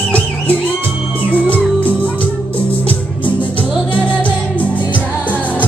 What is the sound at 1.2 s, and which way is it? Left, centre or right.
Music, left.